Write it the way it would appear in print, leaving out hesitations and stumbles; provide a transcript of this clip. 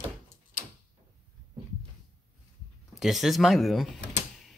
This is my room.